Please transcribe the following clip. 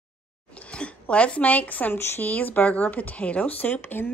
Let's make some cheeseburger potato soup in